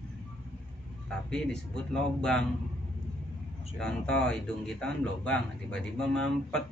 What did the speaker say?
Tapi disebut lobang. Contoh hidung kita kan lobang, tiba-tiba mampet.